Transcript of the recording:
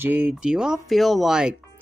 Do you all feel like